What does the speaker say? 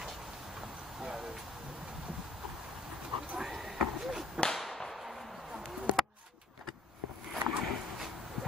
Yeah, it is.